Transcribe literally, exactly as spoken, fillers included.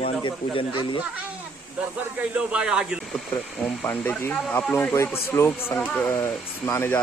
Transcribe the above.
भगवान के पूजन के लिए। दर्शन कैलो भाई आगे। पुत्र ओम पांडे जी आप लोगों को एक श्लोक सुनाने जा।